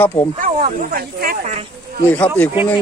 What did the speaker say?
ครับผม เจ้าออกลูกไปแค่ปลา นี่ครับอีกคู่หนึง